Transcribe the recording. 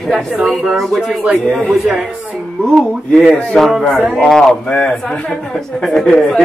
Sunburn, which is like, which are smooth. Yeah, sunburn. Oh man. Sunburn.